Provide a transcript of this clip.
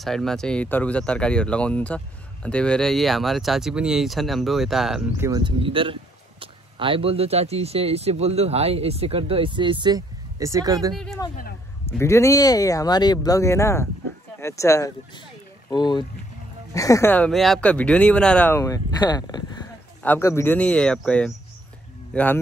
साइडमा चाहिँ तरबुजा तरकारीहरू लगाउनुहुन्छ। अनि त्यही भएर ये हमारे चाची पनि यही छन् हाम्रो यता, के भन्छन्, इधर हाई बोल दो चाची, इसे इसे बोल दो, हाई ऐसे कर दो, ऐसे ऐसे ऐसे कर दो। वीडियो नहीं है ये, हमारे ब्लॉग है ना। अच्छा वो मैं आपका वीडियो नहीं बना रहा हूँ, आपका वीडियो नहीं है आपका ये। हम।